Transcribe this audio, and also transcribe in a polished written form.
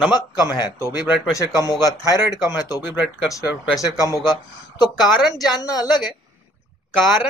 नमक कम है तो भी ब्लड प्रेशर कम होगा, थायराइड कम है तो भी ब्लड प्रेशर कम होगा। तो कारण जानना अलग है, कारण।